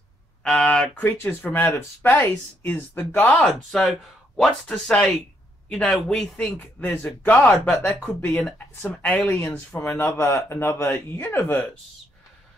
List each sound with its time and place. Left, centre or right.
0.4 s a sound: centre
0.9 s speech: left
3.4 s speech: centre
6.6 s speech: left
7.5 s speech: centre
8.2 s speech: left
8.5 s speech: centre
9.1 s speech: left
9.8 s speech: left